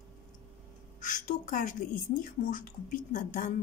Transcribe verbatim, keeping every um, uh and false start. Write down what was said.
Что каждый из них может купить на данный